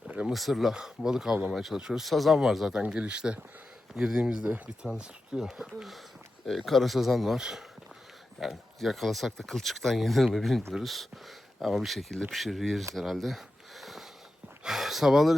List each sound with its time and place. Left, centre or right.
0.3 s speech: centre
0.7 s speech: centre
2.7 s speech: right
3.9 s speech: centre
4.2 s speech: right
5.4 s speech: centre
12.9 s sniff: centre
14.6 s speech: centre